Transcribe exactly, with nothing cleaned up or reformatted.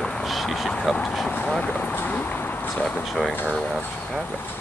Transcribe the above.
She should come to Chicago. So I've been showing her around Chicago.